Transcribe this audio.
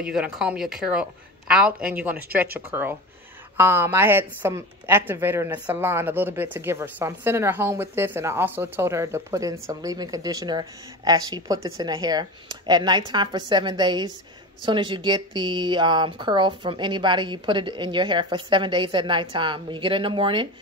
You're going to comb your curl out and you're going to stretch your curl. I had some activator in the salon a little bit to give her. So I'm sending her home with this, and I also told her to put in some leave-in conditioner as she put this in her hair. At nighttime for 7 days, as soon as you get the curl from anybody, you put it in your hair for 7 days at nighttime. When you get it in the morning,